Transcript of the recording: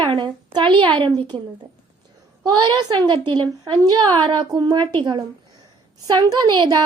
ആണ് കളി ആരംഭിക്കുന്നത്. ഓരോ സംഘത്തിലും അഞ്ചോ ആറോ കുമ്മാട്ടികളും സംഘ നേതാവ്.